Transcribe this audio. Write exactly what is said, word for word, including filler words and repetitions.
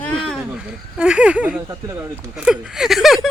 ಕತ್ತಿಲ.